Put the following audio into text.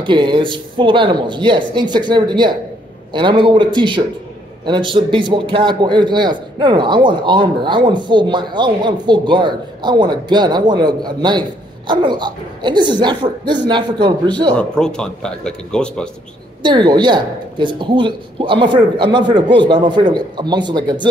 Okay, it's full of animals. Yes, insects and everything, yeah. And I'm gonna go with a T-shirt and then just a baseball cap or anything else. No, no, no. I want armor. I want full guard. I want a gun. I want a knife. I don't know. And this is Africa. This is in Africa or Brazil. Or a proton pack like in Ghostbusters. There you go. Yeah, because I'm afraid. I'm not afraid of ghosts, but I'm afraid of a monster like Godzilla.